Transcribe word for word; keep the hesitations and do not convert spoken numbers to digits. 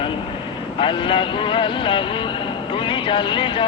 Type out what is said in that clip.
আল্লাহু আল্লাহু তুমি জানলে।